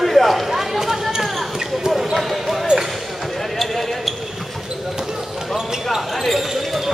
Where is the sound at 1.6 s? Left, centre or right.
Centre.